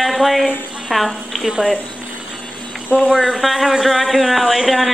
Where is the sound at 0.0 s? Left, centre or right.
Centre.